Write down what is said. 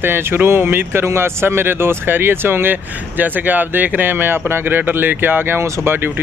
हैं शुरू। उम्मीद करूंगा सब मेरे दोस्त खैरियत से होंगे। जैसे कि आप देख रहे हैं, मैं अपना ग्रेडर लेके आ गया हूं सुबह ड्यूटी।